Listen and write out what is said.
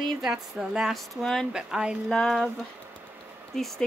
Believe that's the last one, but I love these stickers.